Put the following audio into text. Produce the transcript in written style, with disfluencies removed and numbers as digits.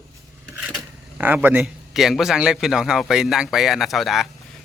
บัดนี้เกียงบ่สั่งเล็กพี่น้องเฮาไปนั่งไปอนาซาวดา